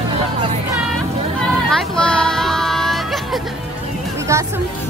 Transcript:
Hi vlog! We got some